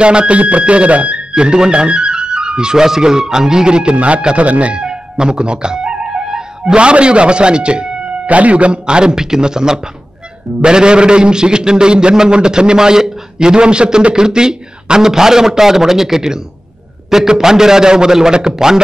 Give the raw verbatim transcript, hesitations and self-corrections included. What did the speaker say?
കാണാത്ത ഈ പ്രത്യേകത എന്തുകൊണ്ടാണ്? വിശ്വാസികൾ അംഗീകരിക്കുന്ന ആ കഥ തന്നെ നമുക്ക് നോക്കാം. ദ്വാപരയുഗം അവസാനിച്ച് കലിയുഗം ആരംഭിക്കുന്ന സന്ദർഭം. ബലദേവരുടെയും ശ്രീകൃഷ്ണന്റെയും ജന്മം കൊണ്ട് ധന്യമായ യദുവംശത്തിന്റെ കീർത്തി അന്ന് ഭാരതമൊട്ടാകെ മുഴങ്ങിക്കേട്ടിരുന്നു. തെക്ക് പാണ്ഡ്യരാജാവ് മുതൽ വടക്ക് പാണ്ഡ